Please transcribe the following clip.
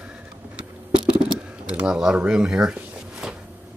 There's not a lot of room here.